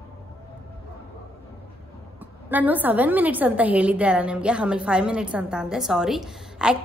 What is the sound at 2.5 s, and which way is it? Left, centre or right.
A woman's voice, centre.